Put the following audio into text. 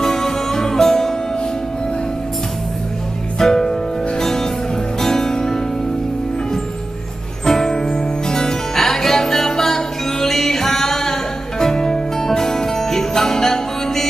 Agar dapat kulihat hitam dan putih.